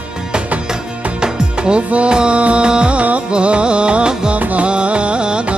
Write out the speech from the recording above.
Of, of, of, aman.